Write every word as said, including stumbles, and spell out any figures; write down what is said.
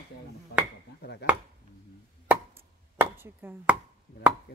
Se hagan los palos para acá. Para acá. Uh-huh. Chica. Mira,